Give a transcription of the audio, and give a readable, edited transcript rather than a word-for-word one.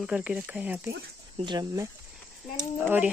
करके रखा है यहाँ पे ड्रम में। और।